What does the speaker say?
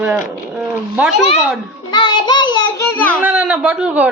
Bottle gourd. না, না না, বটল।